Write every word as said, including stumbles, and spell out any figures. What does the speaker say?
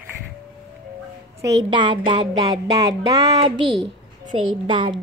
Say da da da da daddy. Say da.